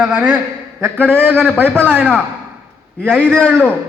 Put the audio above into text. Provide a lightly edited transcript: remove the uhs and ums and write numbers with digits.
కానీ ఎక్కడే కానీ భయపడాలి ఆయన. ఈ 5 ఏళ్ళు.